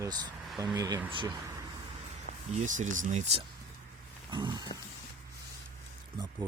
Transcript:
Зараз поміряємо, чи є різниця. На.